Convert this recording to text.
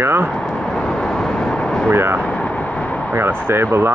Go. Oh yeah, I gotta stabilize.